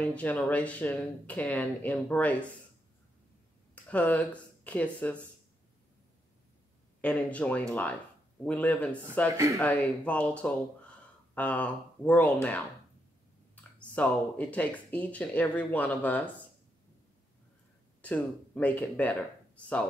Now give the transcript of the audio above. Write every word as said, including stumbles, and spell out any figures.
Generation can embrace hugs, kisses, and enjoying life. We live in such a volatile uh, world now. So it takes each and every one of us to make it better. So.